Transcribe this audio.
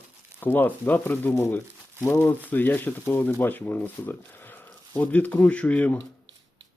Клас, да, придумали? Молодці, я ще такого не бачив, можна сказати. От відкручуємо.